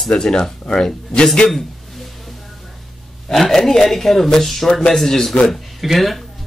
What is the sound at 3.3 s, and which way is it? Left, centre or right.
A woman's voice, centre.